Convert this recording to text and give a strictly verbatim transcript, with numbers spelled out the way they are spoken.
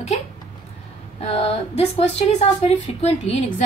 Okay. Uh, this question is asked very frequently in exam.